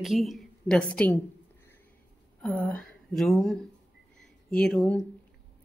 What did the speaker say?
की dusting room, ये room.